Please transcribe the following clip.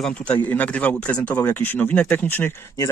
Wam tutaj nagrywał, prezentował jakichś nowinek technicznych. Nie.